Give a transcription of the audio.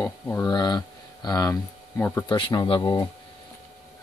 Or more professional level.